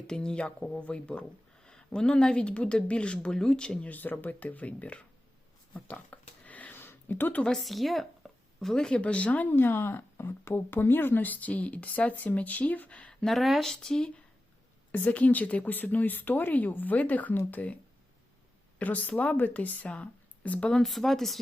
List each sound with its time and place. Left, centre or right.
0.1 s speech: centre
5.7 s a sound: left
7.4 s speech: centre
9.5 s speech: left; by 13.1 s centre
13.2 s speech: centre
14.9 s speech: left
18.8 s speech: left; by 21.4 s centre